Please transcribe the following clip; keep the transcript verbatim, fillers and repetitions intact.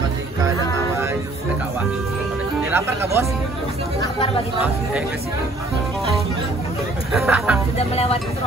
Tika, ada Kak Wahyu, eh Kak Wahyu. Eh lapar Kak Bos? Lapar bagi Eh ke sini. Sudah melewati.